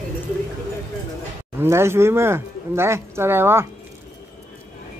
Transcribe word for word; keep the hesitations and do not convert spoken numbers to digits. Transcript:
ไหนช่วยมือไหนจะได้วะ